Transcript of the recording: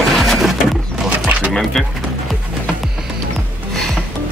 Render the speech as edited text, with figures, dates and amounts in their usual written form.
Se coge fácilmente.